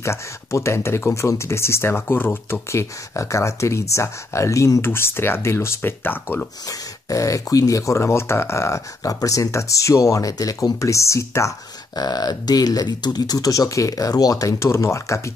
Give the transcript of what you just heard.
Potente nei confronti del sistema corrotto che caratterizza l'industria dello spettacolo. Quindi ancora una volta rappresentazione delle complessità di tutto ciò che ruota intorno al capitale.